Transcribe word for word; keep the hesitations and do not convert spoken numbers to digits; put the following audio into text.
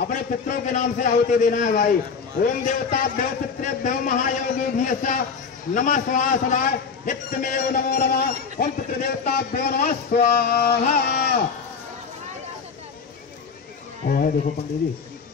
अपने पितरों के नाम से आहुति देना है भाई। ओम देवताभ्यो पितृभ्यो महायोगिभ्यः नमः स्वाहा सदा नित्यमेव नमो नमः। ओम पितृदेवताभ्यो नमः स्वाहा। ओ है देखो पंडित जी।